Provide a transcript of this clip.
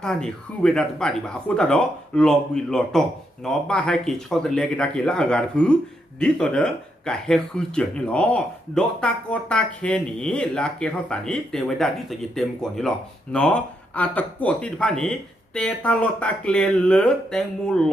တၢ်န့ၣ်ဃုဝဲဒၣ်တဘၣ်ဒံးဘၣ်. အဃိသတးဒီး လီၤဘှံးလီၤတီၤ ဘၣ်ဟဲက့ၤဆီတလဲကဒါက့ၤလၢအဂၤတဖု ဒ်သိးဒီး ကဟဲဃုစၢၤန့ၣ်လီၤ. ဒီးတၢ်ကီတၢ်ခဲန့ၣ် လၢအကဲထီၣ်သးန့ၣ် တဲဝဲဒၣ်ဒ်သိးယတဲမုၢ်ကီၢ်န့ၣ်လီၤ. အသကိးသ့ၣ်တဖၣ်န့ၣ် တဲတၢ်လီၢ်တၢ်ကျဲလၢတဲမိလ